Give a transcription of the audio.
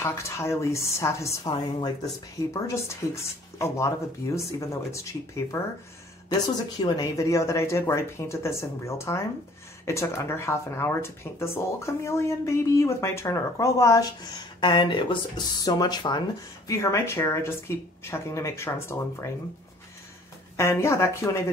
Tactilely satisfying. Like, this paper just takes a lot of abuse, even though it's cheap paper. This was a Q&A video that I did where I painted this in real time. It took under half an hour to paint this little chameleon baby with my Turner Acryl gouache, and it was so much fun. If you hear my chair, I just keep checking to make sure I'm still in frame. And yeah, that Q&A video.